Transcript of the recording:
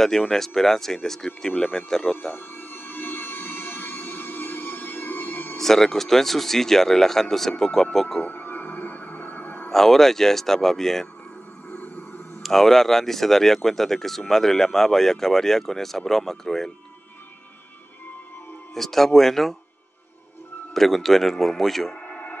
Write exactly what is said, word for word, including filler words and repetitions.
De una esperanza indescriptiblemente rota. Se recostó en su silla, relajándose poco a poco. Ahora ya estaba bien. Ahora Randy se daría cuenta de que su madre le amaba y acabaría con esa broma cruel. ¿Está bueno?, preguntó en un murmullo.